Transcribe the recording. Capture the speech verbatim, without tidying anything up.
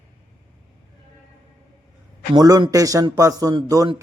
मुलुंड स्टेशनपासून दोन.